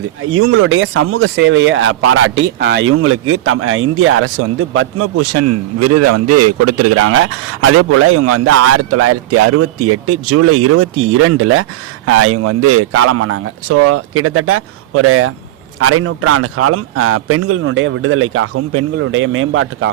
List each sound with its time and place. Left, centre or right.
0.2 s speech: right
18.9 s speech: right